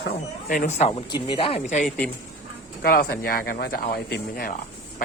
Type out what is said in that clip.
ไดโนเสาร์มันกินไม่ได้ไม่ใช่ไอติม ก็เราสัญญากันว่าจะเอาไอติมไม่ใช่เหรอ